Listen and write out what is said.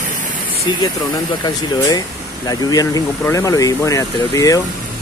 Sigue tronando acá en Siloé, la lluvia no es ningún problema, lo dijimos en el anterior video.